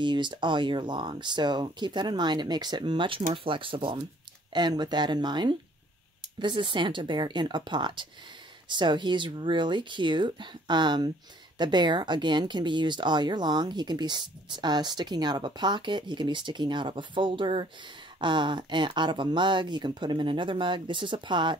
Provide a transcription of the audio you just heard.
Used all year long. So keep that in mind. It makes it much more flexible. And with that in mind, this is Santa Bear in a pot. So he's really cute. The bear, again, can be used all year long. He can be sticking out of a pocket. He can be sticking out of a folder, and out of a mug. You can put him in another mug. This is a pot.